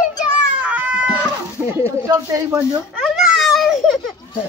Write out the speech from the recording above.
चल ते ही बन जो।